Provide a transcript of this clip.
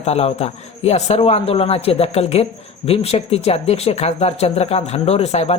आला होता. या सर्व आंदोलनाची दखल घेत भीमशक्तीचे अध्यक्ष खासदार चंद्रकांत हंडोरे साहेबांनी.